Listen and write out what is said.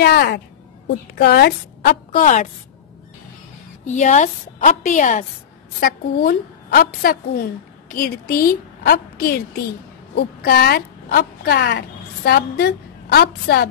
4. उत्कर्ष अपकर्ष, यश अपयश, शकुन अपशकुन, कीर्ति अपकीर्ति, उपकार अपकार, शब्द अपशब्द।